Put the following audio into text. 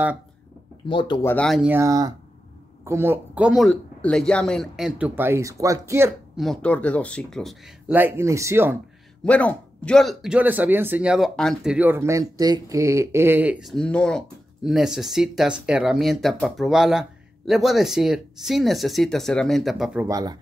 moto guadaña, como le llamen en tu país, cualquier motor de dos ciclos, la ignición. Bueno, yo les había enseñado anteriormente que no necesitas herramienta para probarla. Les voy a decir, sí necesitas herramienta para probarla.